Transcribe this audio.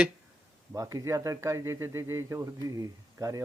बाकीचे आता काय ज्याच्या त्याच्या याच्यावरती कार्य.